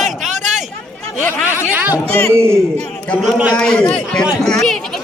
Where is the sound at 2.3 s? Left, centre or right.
Right.